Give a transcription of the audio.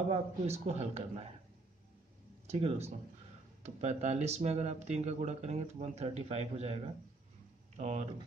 अब आपको इसको हल करना है। ठीक है दोस्तों, तो 45 में अगर आप 3 का गुणा करेंगे तो 135 हो जाएगा और।